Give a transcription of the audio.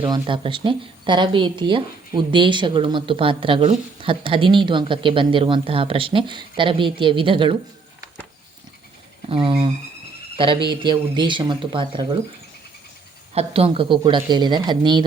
ಇರುವಂತಹ ಪ್ರಶ್ನೆ. ತರಬೇತಿಯ ಉದ್ದೇಶಗಳು ಮತ್ತು ಪಾತ್ರಗಳು 15 ಅಂಕಕ್ಕೆ ಬಂದಿರುವಂತಹ ಪ್ರಶ್ನೆ. ತರಬೇತಿಯ ವಿಧಗಳು, ತರಬೇತಿಯ ಉದ್ದೇಶ ಮತ್ತು ಪಾತ್ರಗಳು 10 ಅಂಕಕ್ಕೂ ಕೂಡ ಕೇಳಿದ್ದಾರೆ. 15.